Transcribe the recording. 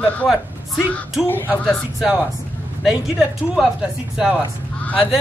Unapewa 2 after 6 hours na ingine 2 after 6 hours and then.